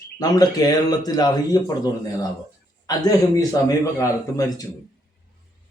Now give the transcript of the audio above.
നമ്മുടെ കേരളത്തിൽ അറിയപ്പെടുന്ന ഒരു നേതാവ്, അദ്ദേഹം ഈ സമീപകാലത്ത് മരിച്ചുപോയി.